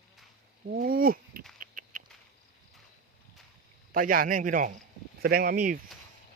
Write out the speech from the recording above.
อู้ ตายานแน่งพี่น้อง แสดงว่ามี